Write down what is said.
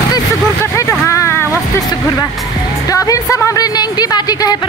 सुघुर कठै तो हाँ वस्ते सुघुर बा। तो अभी सब हमरे नेंगटी बाटी कहे पर।